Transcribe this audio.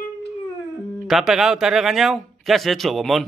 ¿Te ha pegado? ¿Te ha regañado? ¿Qué has hecho, bombón?